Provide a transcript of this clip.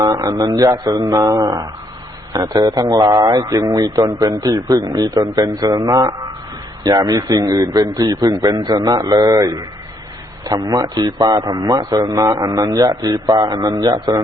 อนัญญสรณา เธอทั้งหลายจึงมีตนเป็นที่พึ่งมีตนเป็นสรณะ อย่ามีสิ่งอื่นเป็นที่พึ่งเป็นสรณะเลย ธรรมะทีปาธรรมะสรณาอนัญญทีปาอนัญญสร